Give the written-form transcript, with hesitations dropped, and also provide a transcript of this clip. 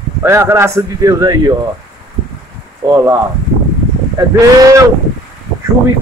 Olha a graça de Deus aí, ó. Ó lá. É Deus! Chuva.